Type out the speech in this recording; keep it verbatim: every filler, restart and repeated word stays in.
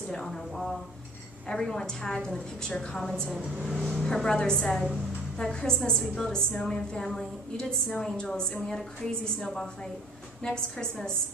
It on her wall. Everyone tagged in the picture commented. Her brother said, "That Christmas we built a snowman family, you did snow angels, and we had a crazy snowball fight. Next Christmas,